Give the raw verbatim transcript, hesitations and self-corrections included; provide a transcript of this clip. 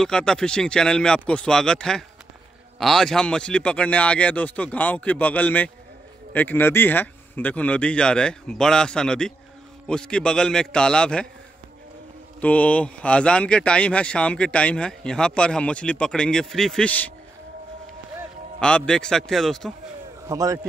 Kolkata fishing channel में आपको स्वागत है। आज हम मछली पकड़ने आ गए दोस्तों। गांव के बगल में एक नदी है, देखो नदी जा रहा है, बड़ा सा नदी, उसके बगल में एक तालाब है। तो अजान के टाइम है, शाम के टाइम है, यहाँ पर हम मछली पकड़ेंगे, फ्री फिश। आप देख सकते हैं दोस्तों हमारे।